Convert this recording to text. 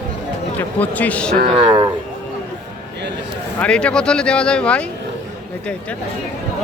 এটা 25,000। আর এটা কত হলে দেওয়া যাবে ভাই? এটা?